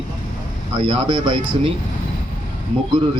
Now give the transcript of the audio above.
ఆ 50 బైక్స్ని ముగ్గురు.